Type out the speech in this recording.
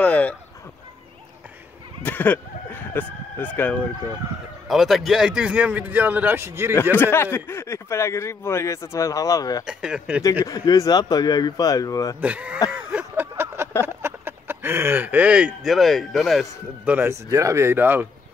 Dneska je horko. Ale tak dělej, ty už z něm vydělal další díry, dělej. Vypadá jak hřib, vole, dívej se, co máš na hlavě. Dívej se na to, dívej, jak vypadáš, vole. Hej, dělej, dones, dones, děravěj dál.